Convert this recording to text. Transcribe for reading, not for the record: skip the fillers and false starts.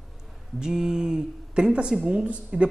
de 30 segundos e depois.